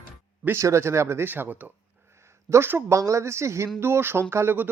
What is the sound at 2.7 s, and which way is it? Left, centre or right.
Speech, right.